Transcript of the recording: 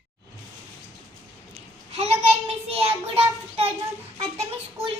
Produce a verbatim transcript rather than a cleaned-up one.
Hello guys, me Siya. Good afternoon. आता मी school.